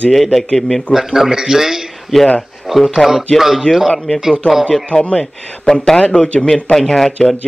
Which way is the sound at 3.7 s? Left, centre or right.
Left.